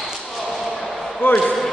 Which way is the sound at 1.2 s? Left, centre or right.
Left.